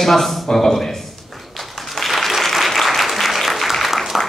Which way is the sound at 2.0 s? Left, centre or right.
Centre.